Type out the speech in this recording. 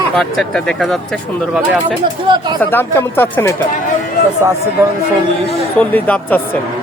বাচ্চাটা দেখা যাচ্ছে সুন্দরভাবে আছে। আচ্ছা, দাম কেমন চাচ্ছেন এটা? চাচ্ছে ধরেন 40। 40 দাম চাচ্ছেন।